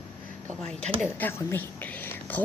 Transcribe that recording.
ต่อไปทันเดอร์ถ้าคนไม่เห็น